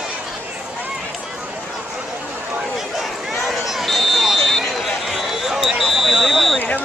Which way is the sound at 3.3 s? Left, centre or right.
Centre.